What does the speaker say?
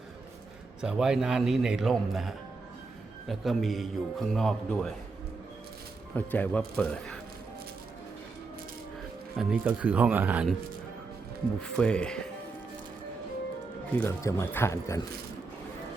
สระว่ายน้ำนี้ในร่มนะฮะ แล้วก็มีอยู่ข้างนอกด้วย เข้าใจว่าเปิด อันนี้ก็คือห้องอาหารบุฟเฟ่ ที่เราจะมาทานกัน